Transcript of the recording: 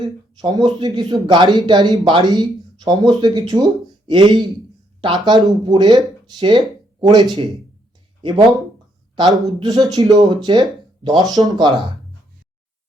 সমস্ত কিছু, গাড়ি টাড়ি, বাড়ি, সমস্ত কিছু এই টাকার উপরে সে করেছে এবং তার উদ্দেশ্য ছিল হচ্ছে ধর্ষণ করা।